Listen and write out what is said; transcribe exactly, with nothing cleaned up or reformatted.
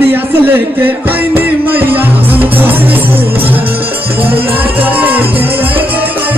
आस लेके आईनी मैया हम तोहरे दुआर।